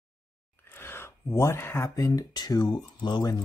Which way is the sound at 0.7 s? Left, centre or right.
Left.